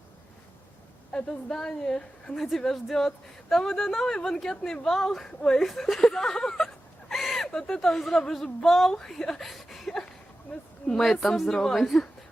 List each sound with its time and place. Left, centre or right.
1.1 s a woman's voice: centre
7.1 s a sound: centre
7.4 s a woman's voice: centre
10.8 s speech: centre